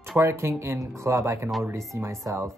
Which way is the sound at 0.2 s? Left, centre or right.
Right.